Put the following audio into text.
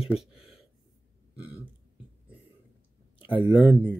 I learned New